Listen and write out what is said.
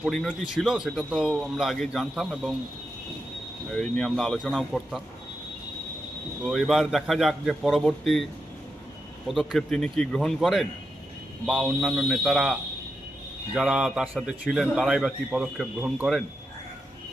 পরিণতি ছিল সেটা তো আমরা আগে জানতাম এবং এই নিয়ে আমরা আলোচনাও করতাম। তো এবার দেখা যাক যে পরবর্তী পদক্ষেপ তিনি কি গ্রহণ করেন বা অন্যান্য নেতারা যারা তার সাথে ছিলেন তারাই বা কী পদক্ষেপ গ্রহণ করেন।